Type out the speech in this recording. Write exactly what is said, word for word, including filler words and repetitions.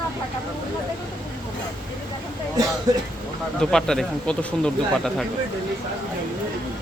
দোপাট্টা দেখুন, কত সুন্দর দোপাট্টা থাকবে।